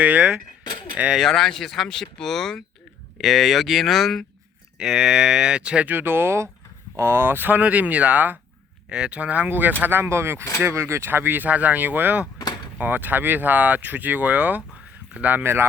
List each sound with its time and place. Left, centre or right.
0.0 s speech: right
1.2 s speech: centre
3.2 s speech: centre
4.8 s speech: centre
5.8 s speech: right
7.6 s speech: right
8.9 s speech: centre
9.5 s speech: right
9.8 s speech: right
11.1 s speech: right
11.4 s speech: right